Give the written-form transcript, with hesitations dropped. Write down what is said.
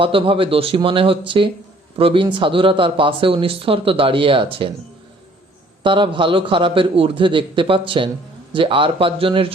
আপাতভাবে দোষী মনে হচ্ছে, প্রবীণ সাধুরা তার পাশেও নিঃশর্ত দাঁড়িয়ে আছেন। তারা ভালো খারাপের ঊর্ধ্বে দেখতে পাচ্ছেন যে আর পাঁচজনের।